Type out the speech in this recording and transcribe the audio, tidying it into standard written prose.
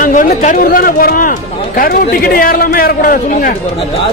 நாங்க வந்து கரூர் தானே போறோம். கரூர் டிக்கெட் ஏறலாமா ஏறக்கூடாது சொல்லுங்க.